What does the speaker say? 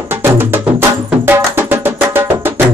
(no speech)